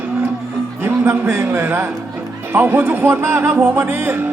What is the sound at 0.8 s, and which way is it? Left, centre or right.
A man's voice, right.